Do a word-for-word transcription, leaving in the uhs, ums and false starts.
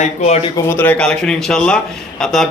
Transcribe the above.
High quality কবুতরের collection ইনশাল্লাহ। আপনার।